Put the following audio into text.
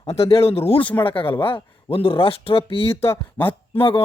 ಅಂತಂದೇಳಿ ಒಂದು ರೂಲ್ಸ್ ಮಾಡೋಕ್ಕಾಗಲ್ವಾ? ಒಂದು ರಾಷ್ಟ್ರಪಿತ ಮಹಾತ್ಮ.